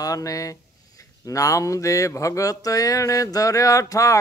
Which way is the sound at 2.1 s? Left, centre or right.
Left.